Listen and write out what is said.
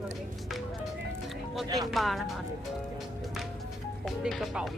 โปรตีนบาร์นะคะพกติดกระเป๋า